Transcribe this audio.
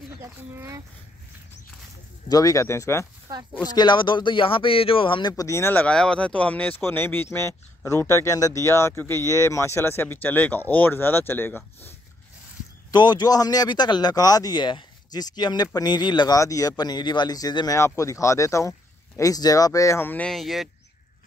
जो भी कहते हैं इसको। उसके अलावा दोस्तों यहाँ पे ये जो हमने पुदीना लगाया हुआ था तो हमने इसको नहीं बीच में रूटर के अंदर दिया, क्योंकि ये माशाल्लाह से अभी चलेगा और ज़्यादा चलेगा। तो जो हमने अभी तक लगा दी है, जिसकी हमने पनीरी लगा दी है, पनीरी वाली चीज़ें मैं आपको दिखा देता हूँ। इस जगह पे हमने ये